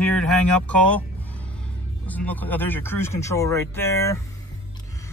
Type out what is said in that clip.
Here to hang up call. Doesn't look like, oh, there's your cruise control right there.